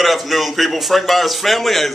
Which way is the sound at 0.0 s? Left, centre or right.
Centre.